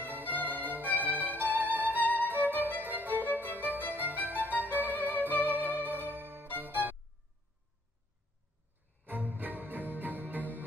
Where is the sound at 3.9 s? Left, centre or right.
Right.